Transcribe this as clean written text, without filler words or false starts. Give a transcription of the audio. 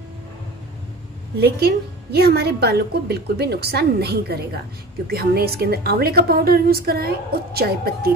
लेकिन ये हमारे बालों को बिल्कुल भी नुकसान नहीं करेगा, क्योंकि हमने इसके अंदर आंवले का पाउडर यूज करा है और चाय पत्ती।